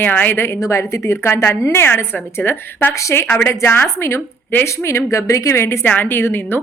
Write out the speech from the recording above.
ആയത് എന്ന് വരുത്തി തീർക്കാൻ തന്നെയാണ് ശ്രമിച്ചത്. പക്ഷേ അവിടെ ജാസ്മിനും രശ്മിനും ഗബ്രിക്ക് വേണ്ടി സ്റ്റാൻഡ് ചെയ്തു നിന്നു.